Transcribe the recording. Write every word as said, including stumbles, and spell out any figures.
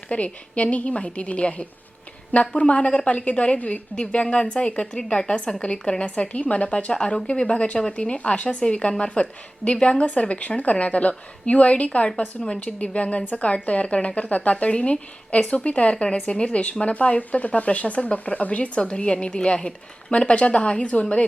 तटकरे यांनी ही माहिती दिली आहे. नागपूर महानगरपालिकेद्वारे दिव्यांगांचा एकत्रित डाटा संकलित करण्यासाठी मनपाच्या आरोग्य विभागाच्या वतीने आशा सेविकांमार्फत दिव्यांग सर्वेक्षण करण्यात आलं. U I D कार्डपासून Vanchit दिव्यांगांचं card तयार करण्याकरता तातडीने S O P तयार करण्याचे निर्देश मनपा आयुक्त तथा प्रशासक डॉक्टर अभिजित चौधरी यांनी दिले आहेत. मनपाच्या दहाही झोनमध्ये.